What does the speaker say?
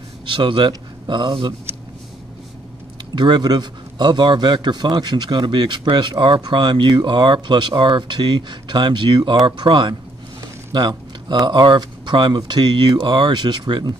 So that the derivative of our vector function is going to be expressed r prime ur plus r of t times ur prime. Now, r prime of t ur is just written.